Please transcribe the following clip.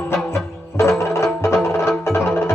(no speech)